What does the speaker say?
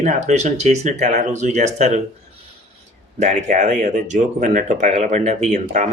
Operation చేసినట్టు ఎలా రుజువు చేస్తారు? దానికి యాదయ్య ఏదో జోకు విన్నట్టు పగలబండి అవి ఇంత.